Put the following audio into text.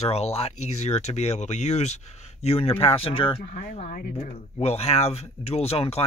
Are a lot easier to be able to use. You and your passenger will have dual zone climate.